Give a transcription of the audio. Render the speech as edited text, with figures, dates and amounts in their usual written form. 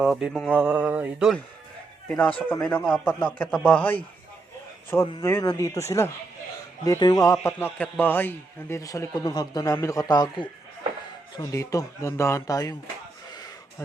Grabe mga idol. Pinasok kami ng apat na akyat na bahay. So ngayon nandito sila. Dito yung apat na akyat bahay. Nandito sa likod ng hagdan namin nakatago. So dito, dandahan tayo.